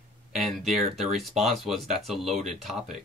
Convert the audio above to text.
And their response was, that's a loaded topic.